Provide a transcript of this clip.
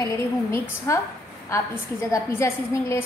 मैं ले रही हूँ मिक्स हर्ब, आप इसकी जगह पिज़्ज़ा सीजनिंग ले।